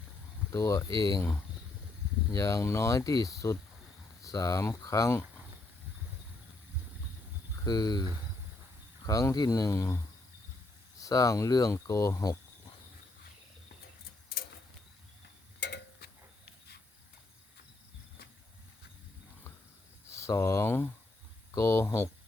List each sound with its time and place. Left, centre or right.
0.5 s speech: left
2.3 s speech: left
7.6 s speech: left
9.0 s speech: left
9.6 s speech: left
11.0 s speech: left
20.1 s speech: left